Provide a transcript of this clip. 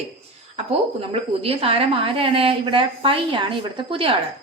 അപ്പോൾ നമ്മൾ പുതിയ താരം ആരാണ് ഇവിടെ? പൈ ആണ് ഇവിടുത്തെ പുതിയ ആള്.